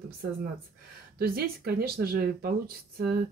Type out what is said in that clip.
Сознаться, то здесь, конечно же, получится.